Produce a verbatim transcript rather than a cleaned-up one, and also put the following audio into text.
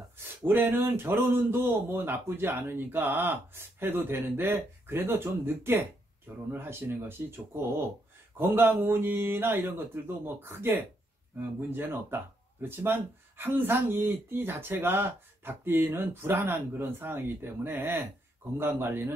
올해는 결혼운도 뭐 나쁘지 않으니까 해도 되는데 그래도 좀 늦게 결혼을 하시는 것이 좋고, 건강운이나 이런 것들도 뭐 크게 문제는 없다. 그렇지만 항상 이 띠 자체가 닭띠는 불안한 그런 상황이기 때문에 건강관리는